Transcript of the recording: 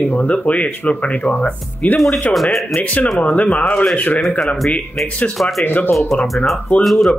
நீங்கள் வந்து போய் எக்ஸ்ப்ளோர் பண்ணிட்டு வாங்க. இது முடிச்ச உடனே நெக்ஸ்ட் நம்ம வந்து மகாபலேஸ்வரன்னு கிளம்பி நெக்ஸ்ட் ஸ்பாட் எங்கே போக போகிறோம் அப்படின்னா கொல்லூர்.